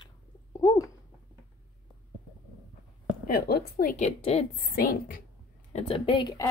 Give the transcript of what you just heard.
Ooh. It looks like it did sink. It's a big